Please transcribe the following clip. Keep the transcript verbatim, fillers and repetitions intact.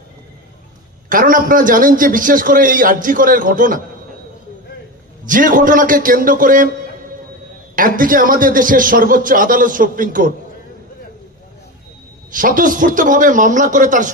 কারণ আপনারা জানেন যে বিশেষ করে এই আরজি করের ঘটনা, যে ঘটনাকে কেন্দ্র করে একদিকে আমাদের দেশের সর্বোচ্চ আদালত সুপ্রিম কোর্ট স্বতঃস্ফূর্তভাবে মামলা করে তার।